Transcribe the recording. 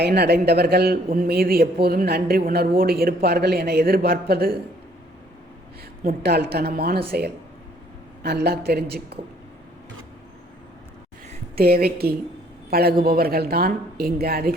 பயனடைந்தவர்கள் உன் மீது எப்போதும் நன்றி உணர்வோடு இருப்பார்கள் என எதிர்பார்ப்பது முட்டாள்தனமான செயல். நல்லா தெரிஞ்சுக்கோ. தேவைக்கு பழகுபவர்கள்தான் இங்கு அதிகம்.